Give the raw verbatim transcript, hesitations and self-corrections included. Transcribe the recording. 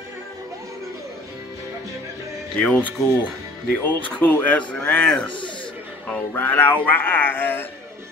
The old school, the old school S N S. All right, all right.